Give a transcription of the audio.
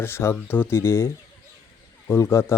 শান্ত তীরে কলকাতা।